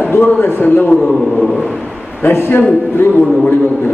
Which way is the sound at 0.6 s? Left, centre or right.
Left.